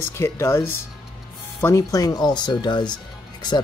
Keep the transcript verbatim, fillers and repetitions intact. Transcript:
Kit does, Funnyplaying also does, except